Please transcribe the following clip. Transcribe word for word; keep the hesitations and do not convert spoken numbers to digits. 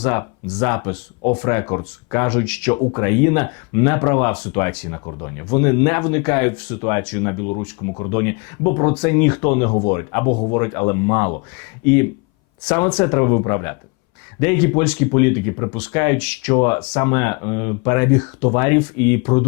За запис off records кажуть, що Україна не права в ситуації на кордоні. Вони не вникають в ситуацію на білоруському кордоні, бо про це ніхто не говорить або говорить, але мало. І саме це треба виправляти. Деякі польські політики припускають, що саме е, перебіг товарів і продуктів.